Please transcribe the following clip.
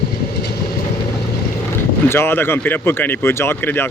ஜாதகம் பிறப்பு கணிப்பு ஜாக்கிரதையாக.